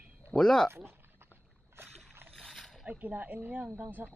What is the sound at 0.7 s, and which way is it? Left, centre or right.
Speech, right.